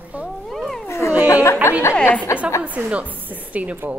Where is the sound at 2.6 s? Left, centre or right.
Right.